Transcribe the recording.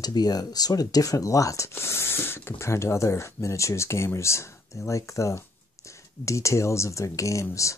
To be a sort of different lot compared to other miniatures gamers. They like the details of their games.